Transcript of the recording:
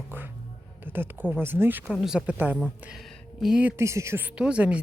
Додаткова знижка, ну запитаємо. І 1100 замість.